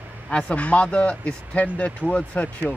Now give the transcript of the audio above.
As a mother is tender towards her children.